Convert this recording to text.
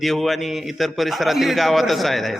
देहू आणि इतर परिसरातील गावातच आहेत.